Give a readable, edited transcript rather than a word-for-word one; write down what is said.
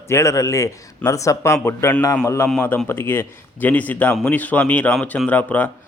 7ರಲ್ಲಿ ನರಸಪ್ಪ ಬೊಡ್ಡಣ್ಣ ಮಲ್ಲಮ್ಮ ದಂಪತಿಗೆ ಜನಿಸಿದ ಮುನಿಸ್ವಾಮಿ ರಾಮಚಂದ್ರಾಪುರ.